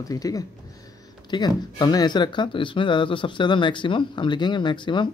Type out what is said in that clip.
होती है, ठीक है, ठीक है। तो हमने ऐसे रखा, तो इसमें ज़्यादा तो सबसे ज़्यादा मैक्सिमम हम लिखेंगे मैक्सिमम।